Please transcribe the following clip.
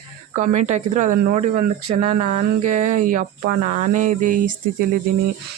Comment ಹಾಕಿದ್ರು. ಅದನ್ನು ನೋಡಿ ಒಂದು ಕ್ಷಣ ನನಗೆ ಯಪ್ಪ, ನಾನೇ ಇದೆ ಈ ಸ್ಥಿತಿಯಲ್ಲಿದ್ದೀನಿ.